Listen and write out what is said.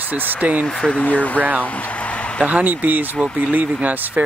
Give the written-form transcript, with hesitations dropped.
Sustained for the year round. The honeybees will be leaving us.